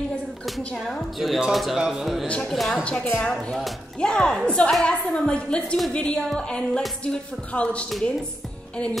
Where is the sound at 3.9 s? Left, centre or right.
Centre.